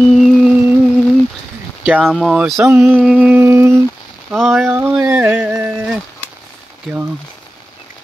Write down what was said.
क्या मौसम आया है, क्या।